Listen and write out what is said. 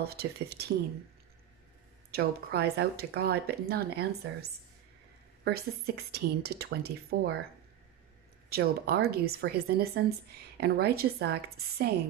To 15. Job cries out to God, but none answers. Verses 16 to 24. Job argues for his innocence and righteous acts, saying,